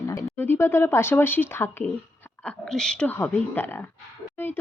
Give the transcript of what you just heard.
যদি বা তারা পাশাপাশি থাকে, আকৃষ্ট হবেই তারা।